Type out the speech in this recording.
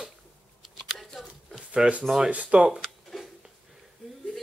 First night stop.